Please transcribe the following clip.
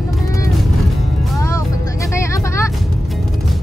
Teman-teman. Wow, bentuknya kayak apa, A?